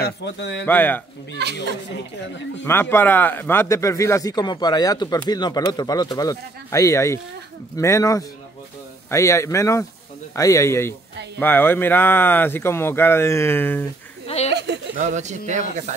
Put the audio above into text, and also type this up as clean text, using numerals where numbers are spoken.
Vaya. Más de perfil así como para allá, tu perfil, no, para el otro, para el otro, para el otro. Ahí, ahí. Menos. Ahí, ahí, menos. Ahí, ahí, ahí. Vaya, hoy mira así como cara de... No, no chiste porque está.